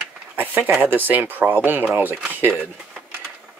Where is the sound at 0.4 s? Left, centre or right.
Right.